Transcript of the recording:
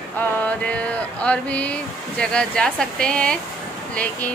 और भी जगह जा सकते हैं, लेकिन।